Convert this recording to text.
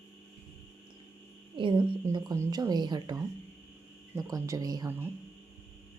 இது இன்னும் கொஞ்சம் வேகட்டும், இன்னும் கொஞ்சம் வேகணும்.